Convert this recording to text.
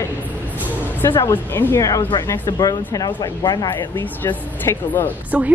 Since I was in here, I was right next to Burlington. I was like, why not at least just take a look? So here